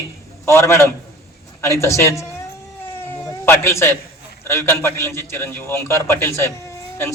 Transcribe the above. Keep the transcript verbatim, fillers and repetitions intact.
Pawar madam आणि तसेच पाटील साहेब, रविकांत पाटील यांचे चिरंजीव ओंकार पाटील साहेब.